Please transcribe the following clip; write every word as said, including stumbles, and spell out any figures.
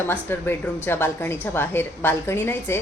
Master बेडरूमच्या बाल्कनीच्या बाहेर, balcony नाहीच आहे.